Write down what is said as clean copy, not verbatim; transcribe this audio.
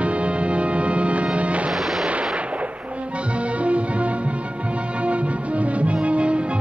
(no speech)